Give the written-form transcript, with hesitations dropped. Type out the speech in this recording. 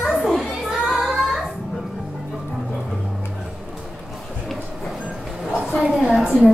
それでは。